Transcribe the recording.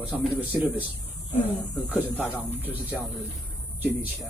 上面那个 syllabus，那个课程大纲就是这样子建立起来。